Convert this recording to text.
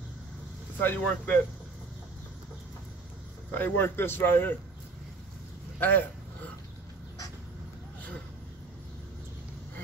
That's how you work that. That's how you work this right here. Hey.